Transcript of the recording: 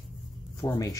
Formation.